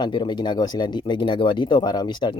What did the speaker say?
Pero may ginagawa dito para mi-start.